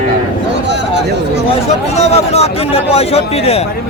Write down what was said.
65 দাও বাবু, না কিনবে 65 দে।